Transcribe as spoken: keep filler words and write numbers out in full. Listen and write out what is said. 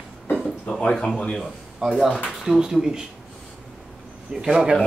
The oil come only what? Ah, yeah, still still age. You cannot cannot.